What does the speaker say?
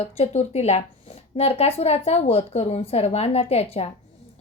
चतुर्थीला नरकासुराचा वध करून सर्वांना त्याच्या.